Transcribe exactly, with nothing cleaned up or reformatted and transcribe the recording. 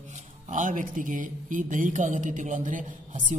ಆ ವ್ಯಕ್ತಿಗೆ ಈ ದೈಹಿಕ ಅಗತ್ಯತೆಗಳು ಅಂದರೆ ಹಸಿವು.